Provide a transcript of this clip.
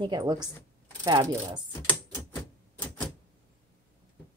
Think it looks fabulous.